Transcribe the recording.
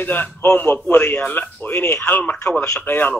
Homework u wada yaalla oo inay hal mar ka wada shaqeeyaan.